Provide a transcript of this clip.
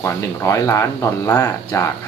กว่า 100 ล้านดอลลาร์จาก